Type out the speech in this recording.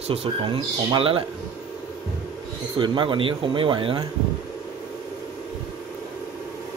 สุดๆของมันแล้วแหละ ฝืนมากกว่านี้ก็คงไม่ไหวนะ